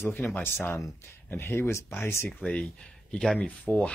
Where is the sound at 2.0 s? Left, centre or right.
Left.